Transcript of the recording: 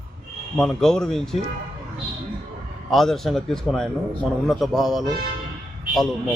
మనం గౌరవించి ఆదర్శంగా తీసుకుని ఆయన్ను మన ఉన్నత భావాలు వాళ్ళు.